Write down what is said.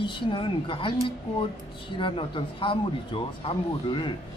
이 시는 그 할미꽃이라는 어떤 사물이죠. 사물을